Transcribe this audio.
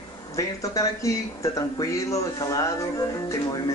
Venho tocar aqui, tá tranquilo, calado, tem movimento.